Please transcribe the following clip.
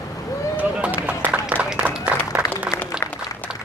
Well done, you guys. Thank you. Really, really nice.